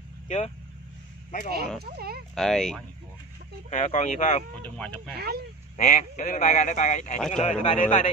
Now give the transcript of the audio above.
Chưa? Mấy con? Đây. Hai con gì phải không? Nè, để tay ra, để tay ra, để tay, để tay đi.